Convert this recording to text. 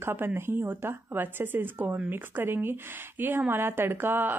तीखापन नहीं होता। अब अच्छे से इसको हम मिक्स करेंगे। ये हमारा तड़का।